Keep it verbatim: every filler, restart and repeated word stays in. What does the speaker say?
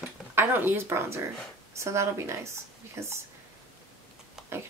I don't use bronzer, so that'll be nice because I can